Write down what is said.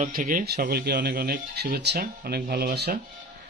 থেকে সকলকে অনেক অনেক শুভেচ্ছা, অনেক ভালোবাসা।